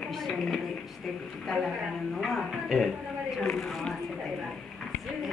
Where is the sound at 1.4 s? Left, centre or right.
Centre.